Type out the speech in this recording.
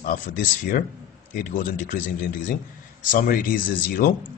of this sphere, it goes on decreasing, decreasing. Somewhere it is 0.